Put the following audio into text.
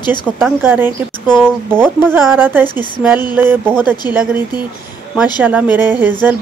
इसको तंग कर रहे हैं कि इसको बहुत मज़ा आ रहा था, इसकी स्मेल बहुत अच्छी लग रही थी माशाल्लाह। मेरे हेज़ल।